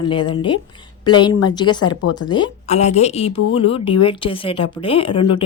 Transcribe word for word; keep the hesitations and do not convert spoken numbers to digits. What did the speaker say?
లేదండి, ప్లెయిన్ మజ్జిగ సరిపోతుంది. అలాగే ఈ పువ్వులు డివైడ్ చేసేటప్పుడే రెండు.